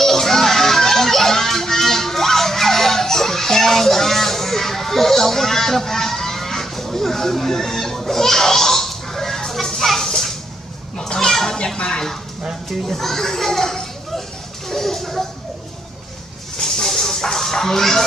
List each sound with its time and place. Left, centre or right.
0.0 s music: centre
9.5 s children playing: centre
11.0 s a sound: left
11.5 s a child's voice: left
12.8 s a child's voice: centre
14.7 s a sound: centre
16.6 s music: centre